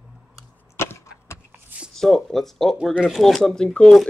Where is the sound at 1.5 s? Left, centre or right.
Right.